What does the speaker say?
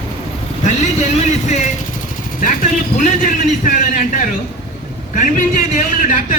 తల్లి జన్మనిస్తే డాక్టర్లు పునర్జన్మనిస్తారని అంటారు. కనిపించే దేవుళ్ళు డాక్టర్.